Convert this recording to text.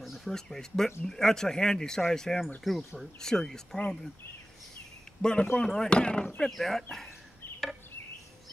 In the first place. But that's a handy sized hammer too for serious pounding. But I found the right handle to fit that.